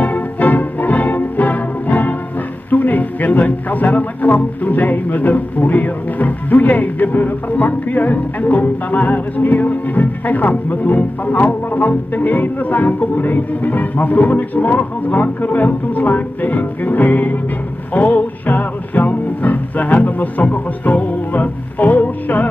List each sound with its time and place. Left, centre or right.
0.0 s music: left
2.7 s speech: left
17.9 s music: left